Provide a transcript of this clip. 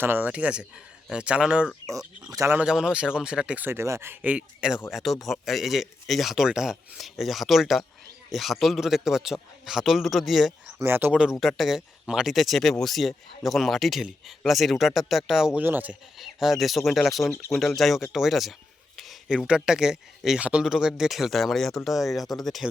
না দাদা, ঠিক আছে? চালানো যেমন হবে সেরকম সেটা টেকসই দেবে। হ্যাঁ, এই দেখো এত এই যে হাতলটা, হ্যাঁ, এই যে হাতলটা, এই হাতল দুটো দেখতে পাচ্ছ, হাতল দুটো দিয়ে আমি এত বড় রুটারটাকে মাটিতে চেপে বসিয়ে যখন মাটি ঠেলি, প্লাস এই রুটারটার তো একটা ওজন আছে, হ্যাঁ, 150 কুইন্টাল 100 কুইন্টাল যাই হোক একটা ওয়েট আছে। এই রুটারটাকে এই হাতল দুটোকে দিয়ে ঠেলতে হয়, আমার এই হাতলটা দিয়ে ঠেলতে।